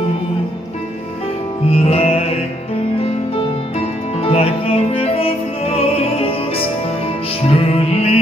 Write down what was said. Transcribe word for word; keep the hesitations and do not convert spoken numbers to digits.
Like, like a river flows surely.